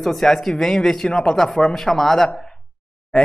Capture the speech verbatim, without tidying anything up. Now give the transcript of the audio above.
Sociais que vem investir numa plataforma chamada